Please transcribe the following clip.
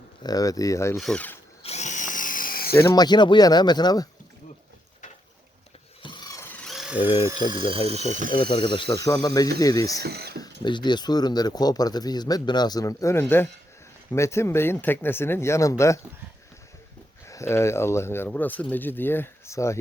Evet, iyi, hayırlısı olsun. Senin makine bu yana ha Metin abi. Evet, çok güzel, hayırlısı olsun. Evet arkadaşlar, şu anda Mecidiye'deyiz. Mecidiye Su Ürünleri Kooperatifi Hizmet Binası'nın önünde Metin Bey'in teknesinin yanında. Ey Allah'ım yani burası Mecidiye sahil.